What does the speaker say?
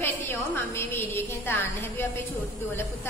පැටියෝ, මම මේ වීඩියෝ එකෙන් දාන්න හැදුවේ අපේ චූටි දුවල පුතා.